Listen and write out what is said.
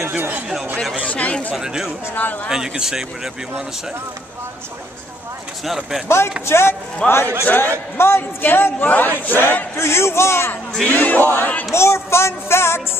Can do, you know, whatever you want to do, and you can say whatever you want to say. It's not a bad Mic check! Mic check! Mic check! Mic check! Do you want? Do you want more fun facts?